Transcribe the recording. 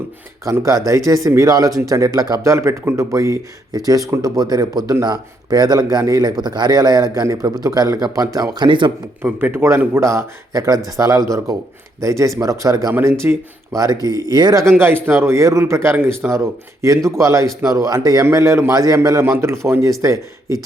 కనుక దయచేసి మీరు ఆలోచించండి. ఎట్లా కబ్జాలు పెట్టుకుంటూ పోయి చేసుకుంటూ పోతే రేపు పొద్దున్న పేదలకు కానీ లేకపోతే కార్యాలయాలకు కానీ ప్రభుత్వ కార్యాలయాలకు కనీసం పెట్టుకోవడానికి కూడా ఎక్కడ స్థలాలు దొరకవు. దయచేసి మరొకసారి గమనించి వారికి ఏ రకంగా ఇస్తున్నారు, ఏ రూల్ ప్రకారంగా ఇస్తున్నారు, ఎందుకు అలా ఇస్తున్నారు అంటే ఎమ్మెల్యేలు, మాజీ ఎమ్మెల్యేలు, మంత్రులు ఫోన్ చేస్తే.